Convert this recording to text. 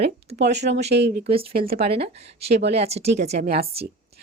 তো পরশুরামও সেই রিকোয়েস্ট ফেলতে পারে না, সে বলে আচ্ছা ঠিক আছে আমি আসছি।